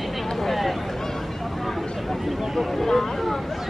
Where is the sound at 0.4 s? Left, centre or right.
Centre.